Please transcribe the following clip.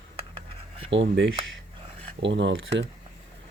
15, 16.